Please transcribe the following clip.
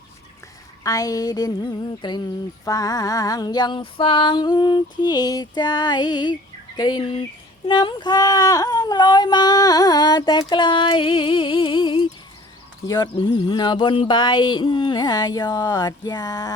ไอดินกลิ่นฟางยังฟังที่ใจ กลิ่นน้ำค้างลอยมาแต่ไกล หยดบนใบยอดยา